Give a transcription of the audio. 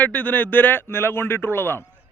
ഇതിനെതിരെ നിലകൊണ്ടിട്ടുള്ളതാണ്.